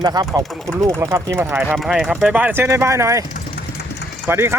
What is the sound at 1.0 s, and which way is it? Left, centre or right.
Speech, right.